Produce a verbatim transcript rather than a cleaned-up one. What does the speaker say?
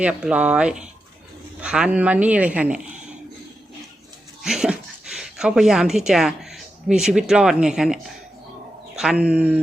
รียบร้อย พันมานี่เลยค่ะเนี่ย เขาพยายามที่จะมีชีวิตรอดไงคะเนี่ย พัน